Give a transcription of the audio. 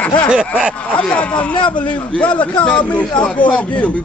I'm not gonna never leave. Brother call me, I'm going to get him.